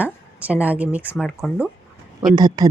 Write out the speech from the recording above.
ಚೆನ್ನಾಗಿ ಮಿಕ್ಸ್ ಮಾಡಿಕೊಂಡು ಒಂದು 10.